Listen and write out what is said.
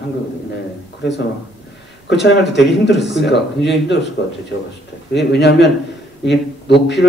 한 거거든요. 네. 그래서 그 촬영할 때 되게 힘들었어요. 그러니까 굉장히 힘들었을 것 같아요. 제가 봤을 때. 그게 왜냐하면 이게 높이를.